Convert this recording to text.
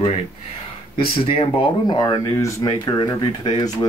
Great. This is Dan Baldwin. Our Newsmaker interview today is with